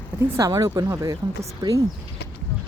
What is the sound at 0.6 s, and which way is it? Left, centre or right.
Speech, right.